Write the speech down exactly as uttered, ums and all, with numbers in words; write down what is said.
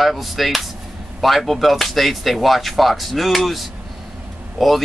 Bible states, Bible Belt states, they watch Fox News. All